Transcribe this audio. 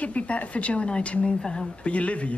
It'd be better for Joe and I to move out. But you live here.